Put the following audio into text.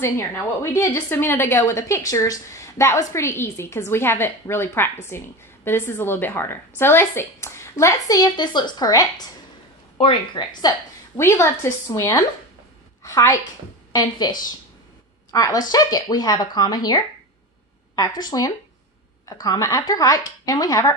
In here. Now what we did just a minute ago with the pictures, that was pretty easy because we haven't really practiced any, but this is a little bit harder. So let's see. Let's see if this looks correct or incorrect. So we love to swim, hike, and fish. All right, let's check it. We have a comma here after swim, a comma after hike, and we have our